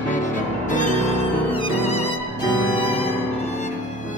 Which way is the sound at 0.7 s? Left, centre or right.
Left.